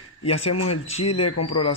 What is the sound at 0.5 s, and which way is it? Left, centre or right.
A man's voice, left.